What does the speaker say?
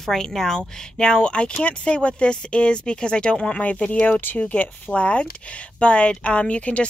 Right now. Now, I can't say what this is because I don't want my video to get flagged, but you can just